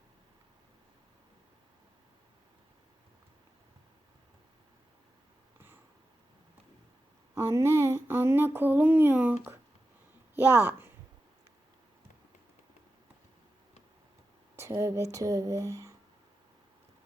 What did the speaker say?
Anne, anne kolum yok. Ya. Tövbe tövbe.